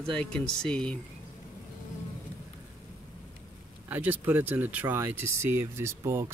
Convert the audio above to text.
As I can see, I just put it in a try to see if this box